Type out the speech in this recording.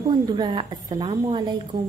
বন্ধুরা, আসসালামু আলাইকুম।